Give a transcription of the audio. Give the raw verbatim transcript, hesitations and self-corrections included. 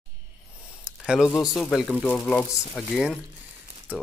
Hello दोस्तों, welcome to our vlogs again. तो।